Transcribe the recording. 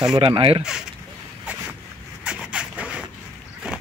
Saluran air.